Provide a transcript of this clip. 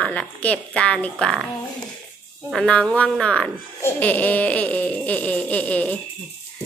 อนละเก็บจานดีกว่า น้องง่วงนอน เอเอเอเอเอเอเอเอ